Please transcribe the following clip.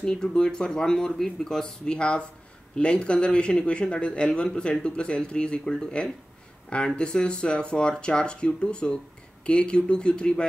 Need to do it for one more bead because we have length conservation equation, that is L1 plus L2 plus L3 is equal to L, and this is for charge Q2, so K Q2 Q3 by